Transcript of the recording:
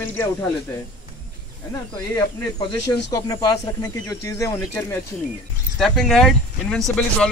मिल गया, उठा लेते हैं, है ना। तो ये अपने पोजीशंस को अपने पास रखने की जो चीज़ें वो नेचर में अच्छी नहीं है। Stepping ahead, invincible is.